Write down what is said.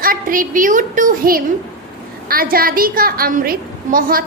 A tribute to him, Azadi Ka Amrit Mahotsav.